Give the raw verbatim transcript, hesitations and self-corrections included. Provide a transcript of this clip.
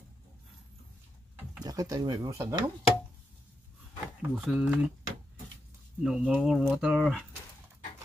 Yakit tayo may sa danong. Busin. No more water.